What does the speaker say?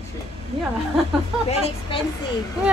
Yeah. Very expensive.